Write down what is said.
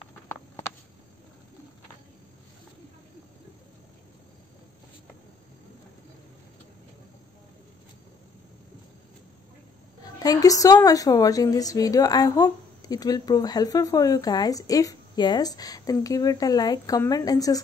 Thank you so much for watching this video. I hope it will prove helpful for you guys. If yes, then give it a like, comment and subscribe.